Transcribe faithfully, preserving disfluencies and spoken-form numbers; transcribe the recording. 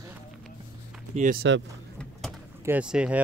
ये सब कैसे है।